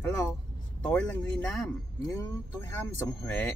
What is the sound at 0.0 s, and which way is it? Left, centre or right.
Vehicle, centre.